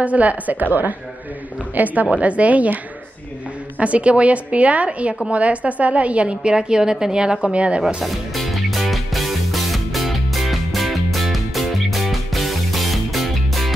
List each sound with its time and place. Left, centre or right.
0.0 s a woman's voice: right
3.8 s a woman's voice: right
8.0 s music: centre